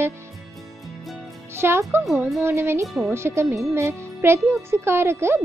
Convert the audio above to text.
ශාක හෝමෝන වැනි පෝෂක මෙන්ම ප්‍රතිඔක්සිකාරක.